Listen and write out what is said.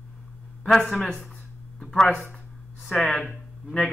Pessimist, depressed, sad, negative.